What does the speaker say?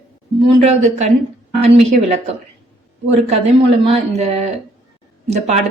மூன்றாவது கண் ஆன்மீக விளக்கம். ஒரு கதை மூலமா இந்த பாடத்தை.